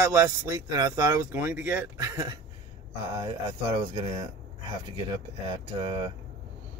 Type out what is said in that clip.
Less sleep than I thought I was going to get. I thought I was going to have to get up at